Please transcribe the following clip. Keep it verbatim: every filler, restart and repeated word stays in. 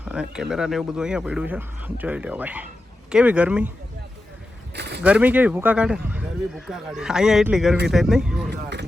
અને કેમેરા ને એવું બધું અહીંયા પડ્યું છે, જોઈ લો ભાઈ. કેવી ગરમી, ગરમી કેવી ભૂકા કાઢે. ગરમી ભૂક્કા કાઢી. અહીંયા એટલી ગરમી થાય જ નહીં. જોરદાર.